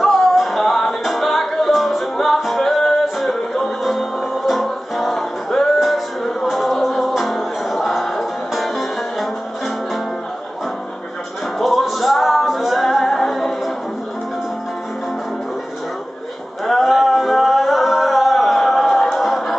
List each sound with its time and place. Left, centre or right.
0.0 s music: centre
11.5 s music: centre
16.6 s singing: centre
19.1 s music: centre